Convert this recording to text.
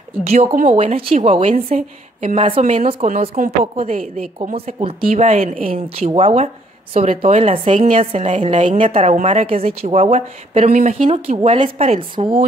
Yo como buena chihuahuense, más o menos conozco un poco de cómo se cultiva en Chihuahua, sobre todo en las etnias, en la etnia tarahumara, que es de Chihuahua, pero me imagino que igual es para el sur.